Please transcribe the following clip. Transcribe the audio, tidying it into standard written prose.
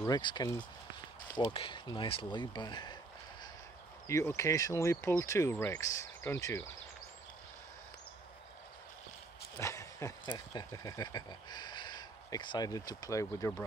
Rex can walk nicely, but you occasionally pull too, Rex, don't you? Excited to play with your brother.